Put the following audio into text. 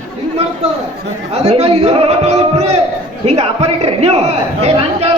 ಹಿಂಗ್ ಮಾಡ್ತಾರ. ಅದಕ್ಕಾಗಿ ಇದು ಫ್ರೀ. ಹಿಂಗ ಆಫರ್ ಇಟ್ರಿ ನೀವು. ಏ, ನನ್.